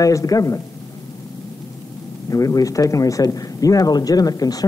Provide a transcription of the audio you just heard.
Is the government. And we've taken, we said, you have a legitimate concern.